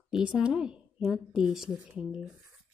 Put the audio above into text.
30 आ रहा है, यहाँ 30 लिखेंगे।